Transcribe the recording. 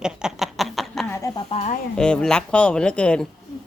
หาแต่ป๊าป๊าอย่าง เออมันรักพ่อมันเหลือเกิน